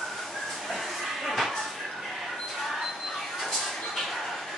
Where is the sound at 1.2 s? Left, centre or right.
Centre.